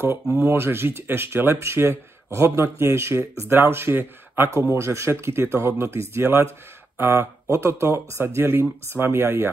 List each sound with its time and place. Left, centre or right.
0.4 s speech: right
4.5 s speech: right